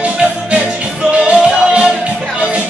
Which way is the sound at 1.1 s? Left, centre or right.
Right.